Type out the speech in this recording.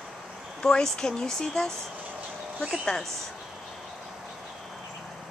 Boys, can you see this? Look at this.